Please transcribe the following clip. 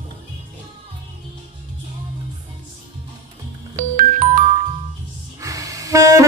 (no speech)